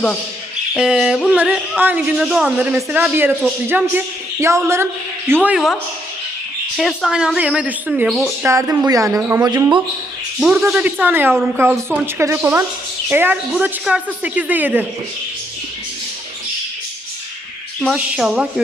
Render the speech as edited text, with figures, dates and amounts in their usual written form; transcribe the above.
Da. Bunları aynı günde doğanları mesela bir yere toplayacağım ki yavruların yuva yuva hepsi aynı anda yeme düşsün diye. Bu derdim bu yani. Amacım bu. Burada da bir tane yavrum kaldı. Son çıkacak olan. Eğer bu da çıkarsa 8'de 7. Maşallah.